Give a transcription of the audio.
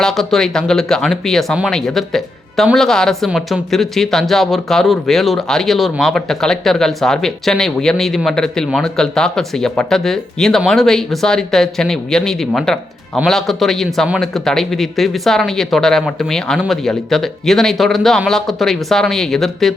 அமலாக்கத்துறை தங்களுக்கு அனுப்பிய சம்மனை எதிர்த்து தமிழக அரசு மற்றும் திருச்சி, தஞ்சாவூர், கரூர், வேலூர், அரியலூர் மாவட்ட கலெக்டர்கள் சார்பில் சென்னை உயர்நீதிமன்றத்தில் மனுக்கள் தாக்கல் செய்யப்பட்டது. இந்த மனுவை விசாரித்த சென்னை உயர்நீதிமன்றம் அமலாக்கத்துறையின் சம்மனுக்கு தடை விதித்து விசாரணையை தொடர மட்டுமே அனுமதி அளித்தது. இதனைத் தொடர்ந்து அமலாக்கத்துறை விசாரணையை எதிர்த்து